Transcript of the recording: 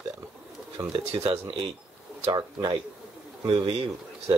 Them from the 2008 Dark Knight movie.